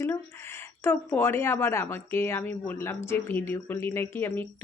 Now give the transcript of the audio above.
তো পরে আবার আমাকে আমি বললাম যে ভিডিও করলি নাকি, আমি একটু।